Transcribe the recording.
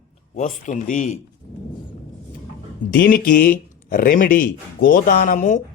వస్తుంది. దీనికి రెమెడీ గోదానము.